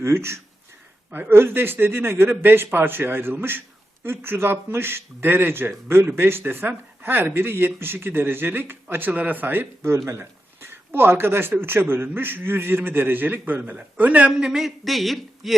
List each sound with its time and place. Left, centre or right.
0.0 s speech: right; by 15.5 s centre